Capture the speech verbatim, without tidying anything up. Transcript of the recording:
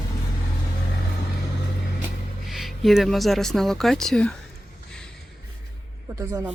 Їдемо зараз на локацію. Фотозона.